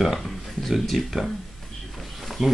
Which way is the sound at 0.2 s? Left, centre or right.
Centre.